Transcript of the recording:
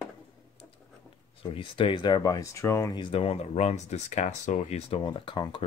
So he stays there by his throne. He's the one that runs this castle. He's the one that